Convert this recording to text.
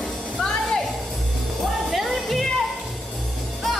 Bare ned i plié.